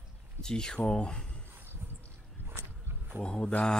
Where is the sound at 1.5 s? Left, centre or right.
Right.